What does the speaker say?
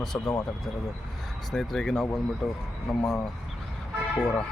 ಶಬ್ದ ಮಾತಾಡ್ತಿರೋದು. ಸ್ನೇಹಿತರಿಗೆ, ನಾವು ಬಂದ್ಬಿಟ್ಟು ನಮ್ಮ ಅಪ್ಪುವರ.